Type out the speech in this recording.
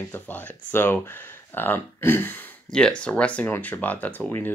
Sanctify it. So, yeah, so resting on Shabbat, that's what we knew.